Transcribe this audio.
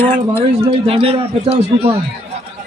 Bhaveshbhai Dhanera 50 coupon.